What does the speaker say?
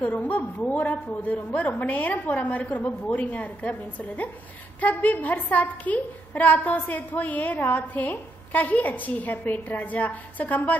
ரொம்ப போராக போகுது, ரொம்ப ரொம்ப நேரம் போகிற மாதிரி இருக்கு, ரொம்ப போரிங்காக இருக்குது அப்படின்னு சொல்லுது. तब भी बरसात की रातों से तो ये रातें कहीं अच्छी है पेट राजा. ஸோ கம்பா.